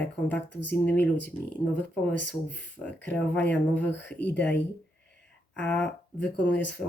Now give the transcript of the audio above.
kontaktów z innymi ludźmi, nowych pomysłów, kreowania nowych idei, a wykonuję swoją